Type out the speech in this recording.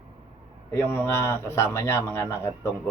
Yung mga kasama niya, mga nakatungkol.